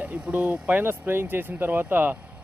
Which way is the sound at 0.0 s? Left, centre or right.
Right.